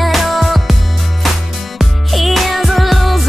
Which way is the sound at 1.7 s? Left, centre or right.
Centre.